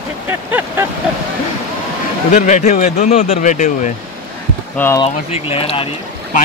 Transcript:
उधर बैठे हुए, दोनों उधर बैठे हुए। हाँ, वापस एक लहर आ रही है।